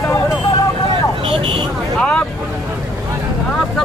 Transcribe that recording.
आप।